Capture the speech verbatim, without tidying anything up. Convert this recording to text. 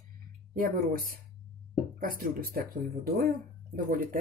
Я беру ось кастрюлю з теплою водою, доволі.